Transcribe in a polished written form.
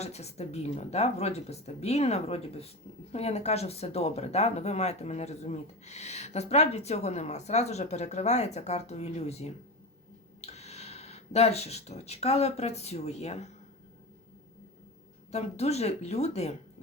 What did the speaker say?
Кажется, стабільно, да? Вроде бы стабільно, вроде бы, ну, я не кажу, все добре, да? Але ви маєте мене розуміти. Насправді цього нема. Сразу же перекривається картою ілюзії. Далі що? Чкалов працює. Там дуже люди.